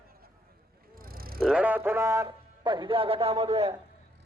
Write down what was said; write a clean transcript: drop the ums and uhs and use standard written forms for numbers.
लढत होणार पहिल्या गटामध्ये.